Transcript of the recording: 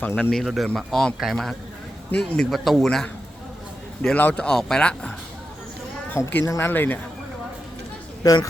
ฝั่งนั้นนี้เราเดินมาอ้อมไกลมาก นี่อีกหนึ่งประตูนะ เดี๋ยวเราจะออกไปละ ของกินทั้งนั้นเลยเนี่ย เดิน